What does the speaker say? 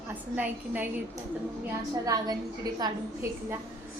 असं नाही की नाही घेतला. तर मग मी अशा रागाने इकडे काढून फेकला.